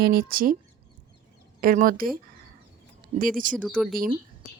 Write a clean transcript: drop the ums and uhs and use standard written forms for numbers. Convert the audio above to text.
নিচ্ছি। এর মধ্যে দিয়ে দিচ্ছি দুটো ডিম।